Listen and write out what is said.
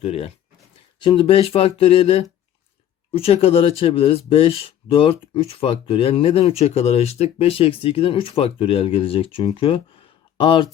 Faktöriyel. Şimdi 5 faktöriyeli 3'e kadar açabiliriz. 5, 4, 3 faktöriyel. Neden 3'e kadar açtık? 5 eksi 2'den 3 faktöriyel gelecek çünkü. Artı.